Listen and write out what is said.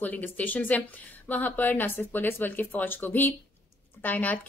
Polling station हैं वहां पर न सिर्फ पुलिस बल्कि फौज को भी तैनात।